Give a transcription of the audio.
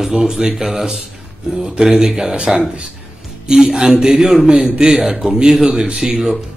2 décadas o 3 décadas antes. Y anteriormente, al comienzo del siglo